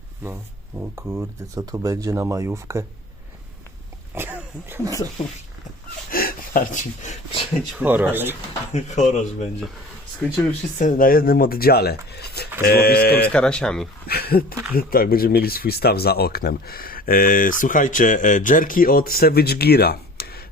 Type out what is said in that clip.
No. O kurde, co to będzie na majówkę? Co? Marcin, przejdźmy Choroszcz. dalej. Choroszcz będzie. Skończymy wszyscy na jednym oddziale. Z łowiskiem z karasiami. Tak, będziemy mieli swój staw za oknem. Słuchajcie, jerki od Savage Geara.